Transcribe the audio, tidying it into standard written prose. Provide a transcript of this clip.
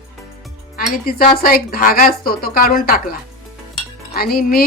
आणि तिचा असा एक धागा असतो तो काढून टाकला आणि मी.